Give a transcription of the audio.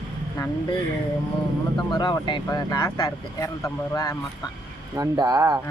நண்டு 350 ரூபா ஓட்டேன். இப்போ லாஸ்ட்டாக இருக்குது 250 ரூபா மொத்தம். நண்டா?